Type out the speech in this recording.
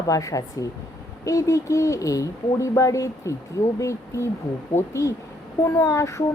আবাস আছে। এদিকে এই পরিবারের তৃতীয় ব্যক্তি ভূপতি কোনো আসন।